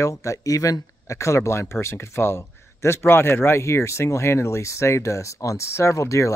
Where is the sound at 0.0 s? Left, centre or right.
Left.